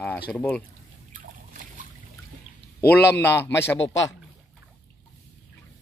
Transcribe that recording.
Ah, surbol. Ulam na, may sabaw pa.